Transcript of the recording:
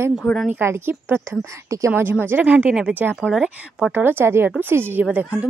ଘୋଡ଼ଣୀ କାଢ଼ିକି ପ୍ରଥମ ଟିକେ ମଝି ମଝିରେ ଘାଣ୍ଟି ନେବେ, ଯାହାଫଳରେ ପୋଟଳ ଚାରିଆଡ଼ୁ ସିଝିଯିବ। ଦେଖନ୍ତୁ।